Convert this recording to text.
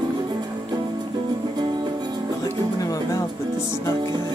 I like opening my mouth, but this is not good.